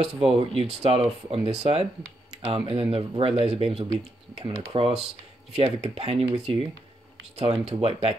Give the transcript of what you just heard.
First of all, you'd start off on this side, and then the red laser beams will be coming across. If you have a companion with you, just tell him to wait back.